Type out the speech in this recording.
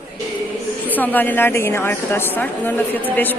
Şu sandalyeler de yeni arkadaşlar. Bunların da fiyatı 5.